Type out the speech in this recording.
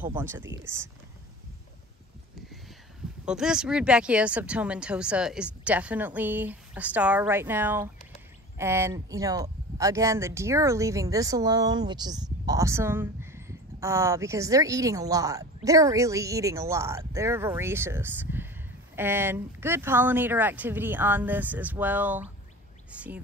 Whole bunch of these. Well, this Rudbeckia subtomentosa is definitely a star right now. And, you know, again, the deer are leaving this alone, which is awesome, because they're eating a lot. They're really eating a lot. They're voracious. And good pollinator activity on this as well. See